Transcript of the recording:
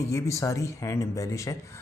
ये भी सारी हैंड एम्बेलिश है।